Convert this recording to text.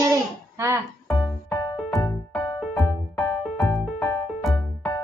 હા.